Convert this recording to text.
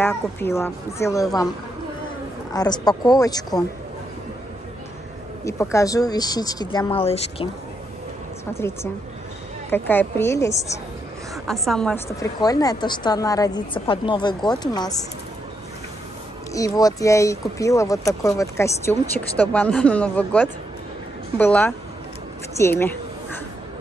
Я купила. Сделаю вам распаковочку и покажу вещички для малышки. Смотрите, какая прелесть. А самое, что прикольное, то, что она родится под Новый год у нас. И вот я ей купила вот такой вот костюмчик, чтобы она на Новый год была в теме.